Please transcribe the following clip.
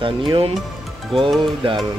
Titanium, gold, dan